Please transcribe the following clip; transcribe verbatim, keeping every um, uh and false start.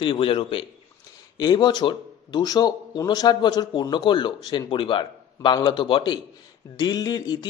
ত্রিভুজা রূপে। এই বছর দুশো উনষাট বছর পূর্ণ করল সেন পরিবার। বাংলা তো বটেই, দিল্লির ইতিহাস।